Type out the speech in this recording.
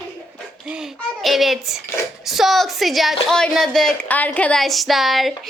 Evet. Soğuk sıcak oynadık arkadaşlar.